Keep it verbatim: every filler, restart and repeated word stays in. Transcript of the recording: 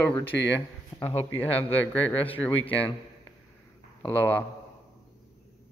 Over to you. I hope you have the great rest of your weekend. Aloha.